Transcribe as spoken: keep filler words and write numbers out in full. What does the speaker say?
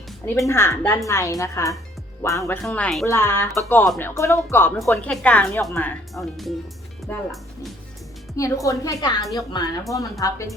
อันนี้เป็นฐานด้านในนะคะ วางไว้ข้างใน เวลาประกอบเนี่ยก็ไม่ต้องประกอบทุกคนแค่กางนี้ออกมา เอานี้เป็นด้านหลังนี่ เนี่ยทุกคนแค่กางนี้ออกมานะ เพราะว่ามันพับกันอยู่